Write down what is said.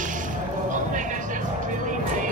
Oh my gosh, that's really nice.